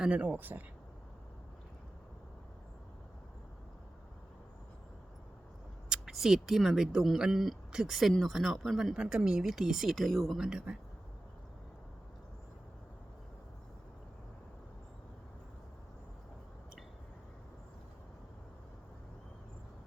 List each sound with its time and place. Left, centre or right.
0.0 s speech: centre
5.9 s speech: centre